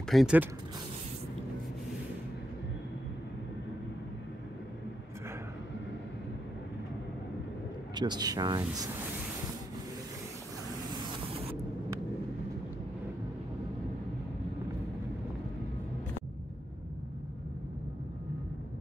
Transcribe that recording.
Painted. Just shines.